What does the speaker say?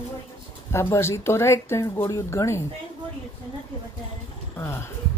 હા બસ, એ તો રાખ, ત્રણ ગોળીઓ જ ઘણી. ત્રણ ગોળીઓ છે, નથી વધારે. હા.